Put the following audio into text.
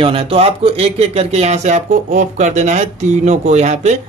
On है। तो आपको एक एक करके यहाँ से आपको ऑफ कर देना है तीनों को यहाँ पे।